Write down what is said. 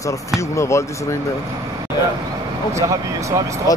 Så er der 400 volt i sådan en der. Ja. Så har vi Og